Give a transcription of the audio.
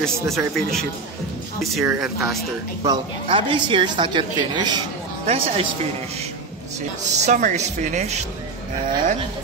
That's why I finish it easier and faster. Well, Abby's here is not yet finished. Tessa is finished. See, Summer is finished, and